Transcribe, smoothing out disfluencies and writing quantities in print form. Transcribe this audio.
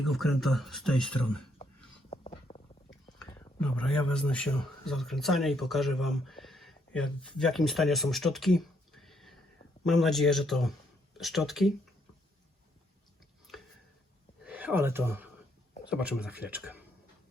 Wkręta z tej strony. Dobra, ja wezmę się za odkręcanie i pokażę Wam, w jakim stanie są szczotki. Mam nadzieję, że to szczotki, ale to zobaczymy za chwileczkę.